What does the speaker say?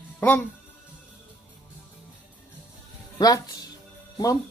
Come on. Rats. Come on.